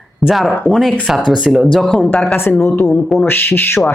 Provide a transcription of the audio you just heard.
যার অনেক ছাত্র ছিল। যখন তার কাছে নতুন কোনো শিষ্য